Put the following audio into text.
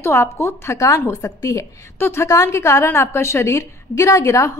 तो आपको थकान हो सकती है। तो थकान के कारण आपका शरीर गिरा गिरा।